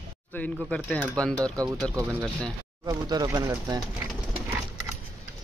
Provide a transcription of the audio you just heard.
तो इनको करते हैं बंद और कबूतर को ओपन करते हैं। कबूतर ओपन करते हैं।